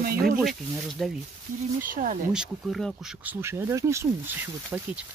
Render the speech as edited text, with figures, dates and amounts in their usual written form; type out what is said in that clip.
Грибочки не раздави. Перемешали. Ой, сколько ракушек. Слушай, я даже не сунулся еще в этот пакетик.